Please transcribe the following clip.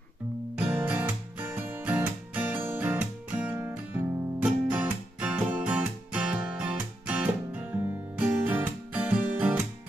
(no speech)